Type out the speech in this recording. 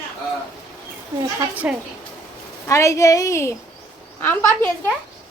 খাচ্ছে। আর এই যে এই আম পাবি আজকে?